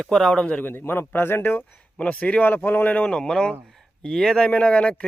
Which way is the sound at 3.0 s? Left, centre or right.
Centre.